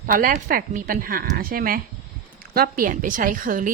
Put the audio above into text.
ตอนแรก Flax มีปัญหาใช่ไหม ก็เปลี่ยนไปใช้เคอรี่